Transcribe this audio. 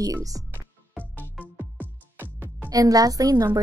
Use. And lastly, number